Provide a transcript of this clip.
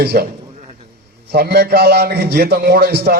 చేశారు. సమ్మె కాలానికి జీతం కూడా ఇస్తా.